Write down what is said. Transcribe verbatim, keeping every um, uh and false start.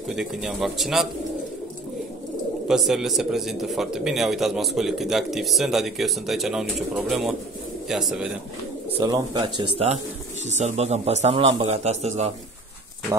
De când i-am vaccinat. Păsările se prezintă foarte bine. Ia uitați mascolii cât de activi sunt, adică eu sunt aici, n-au nicio problemă. Ia să vedem. Să luăm pe acesta și să-l băgăm pe ăsta. Nu l-am băgat astăzi la, la